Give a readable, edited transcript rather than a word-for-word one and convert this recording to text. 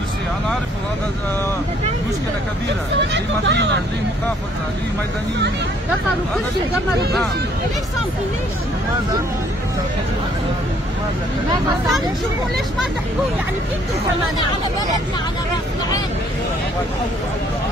شيء. أنا أعرف هذا مشكلة كبيرة لمدينة، لمحافظة، لميدانيين. دمروا كل شيء، دمروا كل شيء. ليش صامتين؟ ليش؟ لماذا؟ شوفوا ليش ما تحكوا يعني فيكم كمان على بلدنا، على راسنا عين.